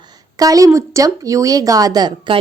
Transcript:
Kalimuttam UA Khader.